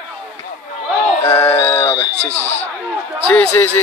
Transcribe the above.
Vabbè, sì. Sì.